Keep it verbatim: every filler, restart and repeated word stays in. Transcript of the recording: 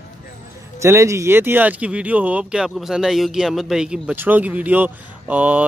चलें जी, ये थी आज की वीडियो। होप कि आपको पसंद आई होगी अहमद भाई की बछड़ों की वीडियो और।